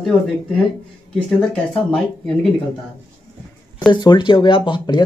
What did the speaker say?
और देखते हैं कि इसके अंदर कैसा माइक यानी कि निकलता है। सोल्ड किया गया बहुत बढ़िया।